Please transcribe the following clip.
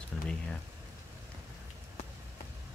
It's going to be here.